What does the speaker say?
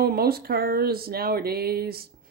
Most cars nowadays,